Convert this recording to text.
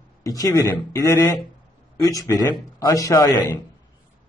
2 birim ileri, 3 birim aşağıya in.